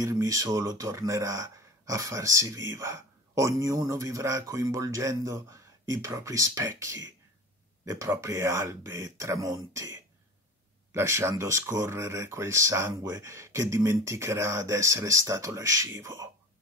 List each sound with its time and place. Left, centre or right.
0.0 s speech: centre
10.9 s speech: centre